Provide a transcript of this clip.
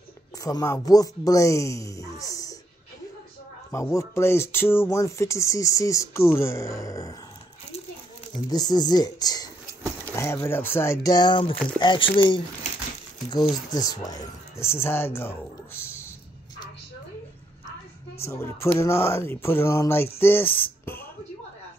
For my Wolf Blaze. My Wolf Blaze 2 150cc scooter. And this is it. I have it upside down because actually it goes this way. This is how it goes. So when you put it on, you put it on like this.